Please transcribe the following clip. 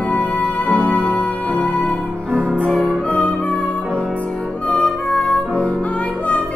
Tomorrow, tomorrow, I love.